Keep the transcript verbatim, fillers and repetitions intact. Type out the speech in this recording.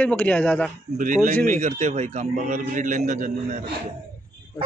बकरियाँ है ज़्यादा? ब्रीड लाइन में ही करते हैं भाई काम, बगैर ब्रीड लाइन का जानवर नहीं रखते।